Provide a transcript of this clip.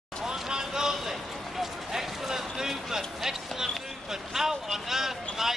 One hand only. Excellent movement, excellent movement. How on earth am I